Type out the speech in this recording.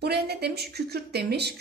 Buraya ne demiş? Kükürt demiş.